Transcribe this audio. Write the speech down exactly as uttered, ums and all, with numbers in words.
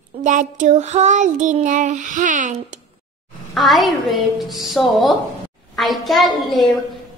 That to hold in her hand. I read so I can live.